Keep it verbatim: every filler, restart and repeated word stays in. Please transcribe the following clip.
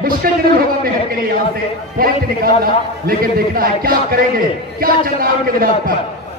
मुश्किल जरूर होगा मेहर के लिए यहाँ से पॉइंट निकालना, लेकिन देखना है क्या करेंगे, क्या चल रहा है उनके दिमाग पर।